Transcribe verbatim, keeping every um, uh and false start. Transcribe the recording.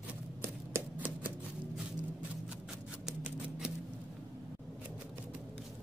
(no speech)